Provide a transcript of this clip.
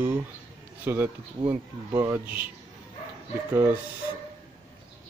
So that it won't budge, because